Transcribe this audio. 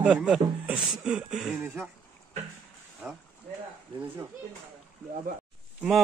Ma.